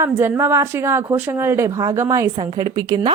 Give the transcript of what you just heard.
ജന്മവാർഷികാഘോഷങ്ങളുടെ ഭാഗമായി സംഘടിപ്പിക്കുന്ന.